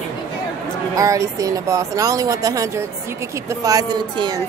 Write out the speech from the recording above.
I already seen the boss, and I only want the hundreds. You can keep the fives and the tens.